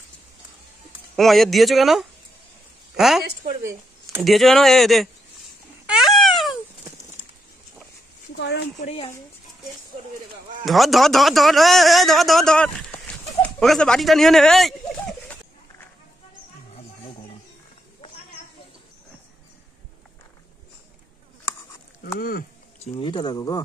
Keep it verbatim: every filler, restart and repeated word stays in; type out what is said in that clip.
ওমা, এ দিয়েছো কেন? হ্যাঁ, টেস্ট করবে। দিয়েছো কেন? এ দে, গরম পড়ে যাবে। টেস্ট করবে রে বাবা। ধর ধর ধর ধর, এ ধর ধর ধর, ওর কাছে বাটিটা নিয়ে নে। এই হুম, চিংড়িটা দেখো গো।